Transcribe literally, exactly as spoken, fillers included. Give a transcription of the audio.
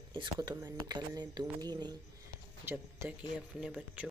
इसको तो मैं निकलने दूंगी नहीं जब तक ये अपने बच्चों।